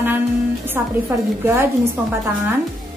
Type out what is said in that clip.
Sub River juga jenis pompa tangan.